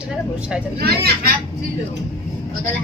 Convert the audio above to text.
সাড়ে 4।